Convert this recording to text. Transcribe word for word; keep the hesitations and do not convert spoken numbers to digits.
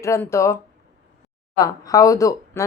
ಬಿಟ್ರಂತೋ? ಹೌದು.